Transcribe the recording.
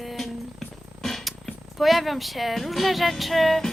Pojawią się różne rzeczy.